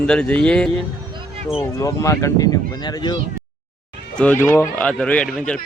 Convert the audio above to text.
અંદર જઈએ તો વ્લોગમાં કન્ટિન્યુ બન્યા રહેજો. તો જુઓ, આ ધરોઈ એડવેન્ચર.